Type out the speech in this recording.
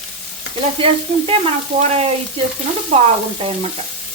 ఇలా చేసుకుంటే మనం కూర చేసుకున్నప్పుడు బాగుంటాయి అన్నమాట.